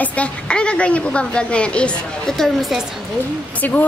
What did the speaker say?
Este, anong gagawin niyo po ba vlog ngayon is tutour mo sa home? Siguro.